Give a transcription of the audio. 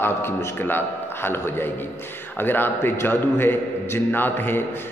आपकी मुश्किलात हल हो जाएगी। अगर आप पे जादू है, जिन्नात हैं।